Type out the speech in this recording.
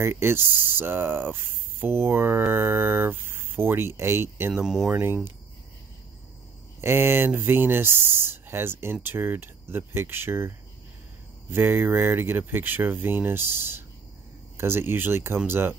It's 4:48 in the morning, and Venus has entered the picture. Very rare to get a picture of Venus because it usually comes up.